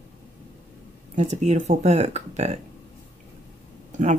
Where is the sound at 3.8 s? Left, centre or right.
Right.